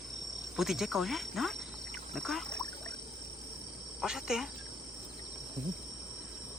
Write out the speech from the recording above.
Puag tim ces kaum no, no koj ob sab tes.